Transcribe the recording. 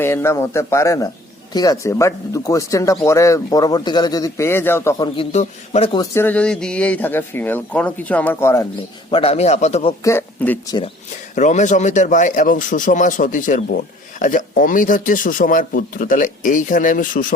মেয়ের নাম হতে পারে না, ঠিক আছে। বাট কোশ্চেনটা পরবর্তীকালে যদি পেয়ে যাও তখন কিন্তু মানে কোশ্চেনে যদি দিয়েই থাকে ফিমেল, কোনো কিছু আমার করার নেই, বাট আমি আপাতপক্ষে দিচ্ছি না। রমেশ অমিতের ভাই এবং সুষমা সতীশের বোন। আচ্ছা, অমিত হচ্ছে সুষমার পুত্র, তাহলে এইখানে আমি